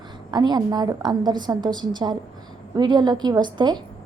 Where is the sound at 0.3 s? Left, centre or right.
Centre.